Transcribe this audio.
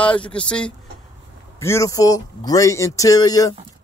As you can see, beautiful gray interior.